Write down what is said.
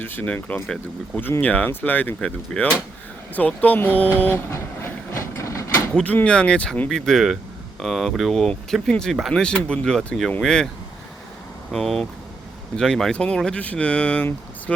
해주시는 그런 베드고요. 고중량 슬라이딩 베드고요. 그래서 어떤 뭐 고중량의 장비들 그리고 캠핑지 많으신 분들 같은 경우에 굉장히 많이 선호를 해주시는.